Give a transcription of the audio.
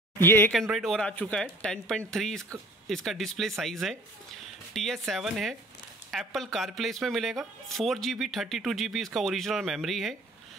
ये एक एंड्रॉयड और आ चुका है, 10.3 इसका डिस्प्ले साइज़ है, TS7 है, एप्पल कारप्ले इसमें मिलेगा, 4 GB 32 GB इसका ओरिजिनल मेमोरी है।